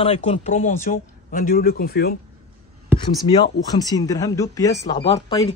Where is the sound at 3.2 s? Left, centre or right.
Centre.